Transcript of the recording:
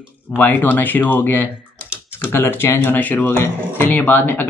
White होना शुरू हो गया है, इसका कलर चेंज होना शुरू हो गया है। चलिए बाद में।